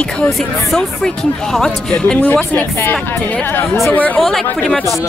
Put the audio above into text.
Because it's so freaking hot and we wasn't expecting it, so we're all like pretty much